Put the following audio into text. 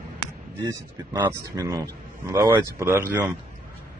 10-15 минут. Ну, давайте подождем.